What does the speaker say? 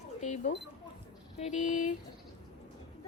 Table. Ready?